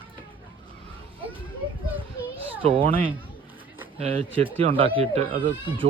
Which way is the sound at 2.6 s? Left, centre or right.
Right.